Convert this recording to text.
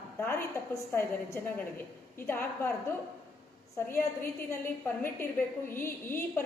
ದಾರಿ ತಪ್ಪಿಸ್ತಾ ಇದ್ದಾರೆ ಜನಗಳಿಗೆ. ಇದಾಗಬಾರ್ದು. ಸರಿಯಾದ ರೀತಿಯಲ್ಲಿ ಪರ್ಮಿಟ್ ಇರಬೇಕು. ಈ.